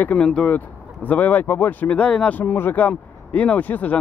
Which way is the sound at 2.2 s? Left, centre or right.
Left.